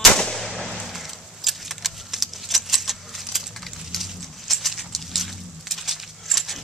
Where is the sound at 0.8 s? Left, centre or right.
Centre.